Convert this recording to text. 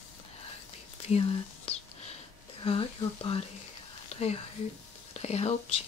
I hope you feel it throughout your body, and I hope that I helped you.